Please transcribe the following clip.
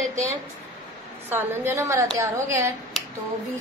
लेते हैं। सालन जो है ना हमारा तैयार हो गया है। तो।